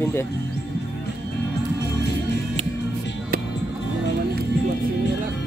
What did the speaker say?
Inde.